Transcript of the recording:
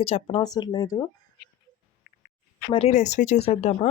చెప్పనవసరం లేదు. మరి రెసిపీ చూసేద్దామా?